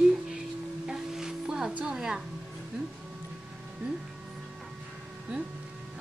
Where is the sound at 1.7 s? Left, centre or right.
Right.